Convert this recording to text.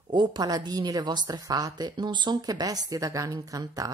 O paladini, le vostre fate non son che bestie da Gan incantate.